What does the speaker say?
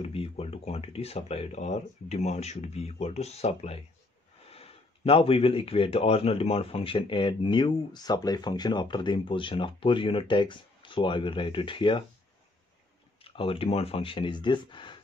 Be equal to quantity supplied, or demand should be equal to supply. Now we will equate the original demand function and new supply function after the imposition of per unit tax. So I will write it here. Our demand function is this.